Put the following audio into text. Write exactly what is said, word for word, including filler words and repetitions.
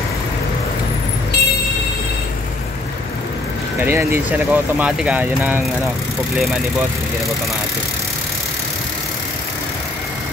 Kanina hindi siya nag-automatic ah. Yun ang ano, problema ni boss, hindi nag-automatic.